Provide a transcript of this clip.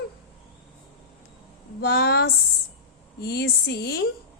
Was easy.